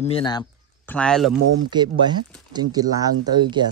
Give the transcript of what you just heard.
មានអាផ្លែល្មមគេបេះអញ្ចឹងគេឡើងទៅគេ។